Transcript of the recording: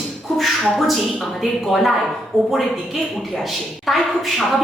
খুব সহজেই আমাদের গলায় ওপরের দিকে উঠে আসে। তাই খুব স্বাভাবিক।